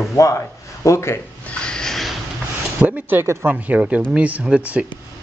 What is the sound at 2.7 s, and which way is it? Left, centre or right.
Speech, right.